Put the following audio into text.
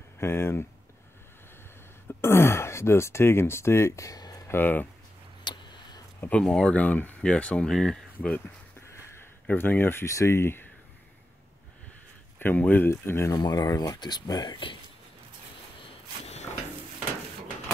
And it does TIG and stick. I put my argon gas on here, but everything else you see come with it. And then I might already lock this back.